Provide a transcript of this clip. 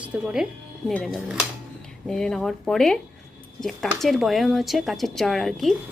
করে নেড়ে নেব। নেড়ে নেওয়ার পরে যে কাচের বয়াম আছে, কাচের জার আর কি,